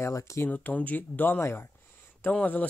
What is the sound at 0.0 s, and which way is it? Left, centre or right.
Speech, left.